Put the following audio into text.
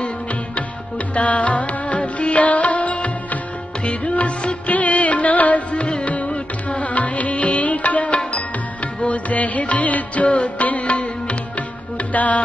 में उतार लिया, फिर उसके नाज उठाए क्या, वो जहर जो दिल में उतार।